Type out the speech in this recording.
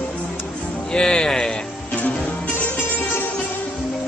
Yeah.